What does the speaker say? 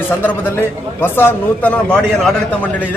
ಈ ಸಂದರ್ಭದಲ್ಲಿ ಹೊಸ ನೂತನ ಬಾಡಿಯ ಆಡಳಿತ ಮಂಡಳಿ ಇದೆ.